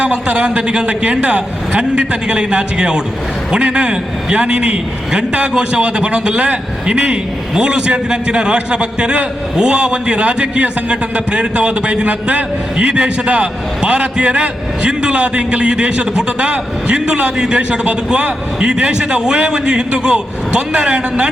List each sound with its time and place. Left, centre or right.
0.0 s a man's voice: right